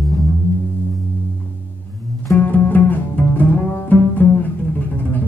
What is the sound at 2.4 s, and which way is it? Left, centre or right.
Cello, left.